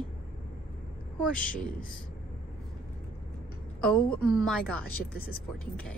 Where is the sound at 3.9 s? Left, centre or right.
Centre.